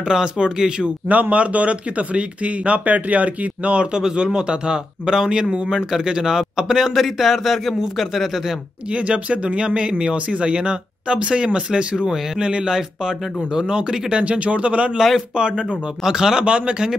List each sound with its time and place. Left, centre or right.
0.0 s speech: right
1.0 s speech: right
5.8 s a man's voice: centre
8.9 s speech: right
10.1 s speech: right
12.7 s speech: right
14.3 s speech: right
15.3 s speech: right
16.0 s speech: centre
16.4 s speech: right